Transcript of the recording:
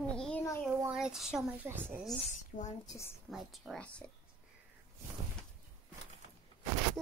You know you wanted to show my dresses. You wanted to see my dresses.